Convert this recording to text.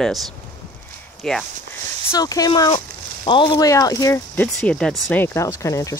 Is. Yeah. So came out all the way out here. Did see a dead snake. That was kind of interesting.